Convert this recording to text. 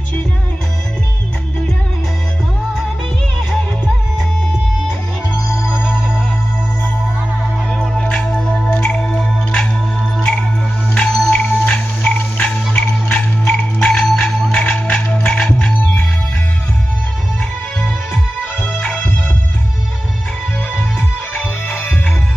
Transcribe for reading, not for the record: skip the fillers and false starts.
चुराए नींद उड़ाए कौन ये हर पल।